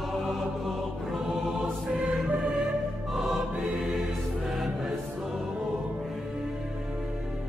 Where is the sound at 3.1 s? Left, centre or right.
Centre.